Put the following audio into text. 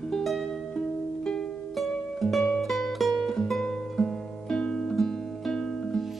(no speech)